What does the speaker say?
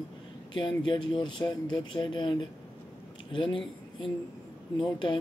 can get your website and running in no time.